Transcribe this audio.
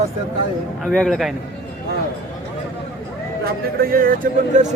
असतात काय आहे? वेगळं काही नाही. हा. आपल्याकडे याचे पण जर्सी.